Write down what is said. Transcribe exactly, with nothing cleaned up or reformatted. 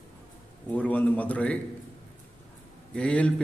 ஊர் வந்து மதுரை. ஏஎல்பி.